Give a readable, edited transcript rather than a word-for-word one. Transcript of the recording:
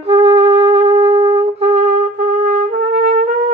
(no speech)